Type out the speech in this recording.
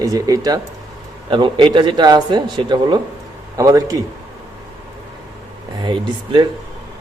এই যে এইটা এবং এইটা যেটা আছে সেটা হলো আমাদের কি, এই ডিসপ্লের।